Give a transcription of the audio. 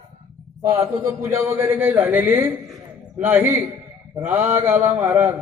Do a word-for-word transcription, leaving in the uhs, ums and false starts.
पाहतो तर पूजा वगैरे काही झालेली नाही. राग आला महाराज.